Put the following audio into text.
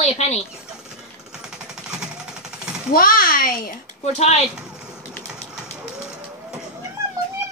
A penny. Why? We're tied.